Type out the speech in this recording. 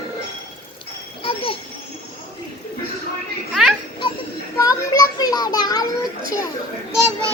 அது பொம்பளை பிள்ளோட ஆள் வச்சு.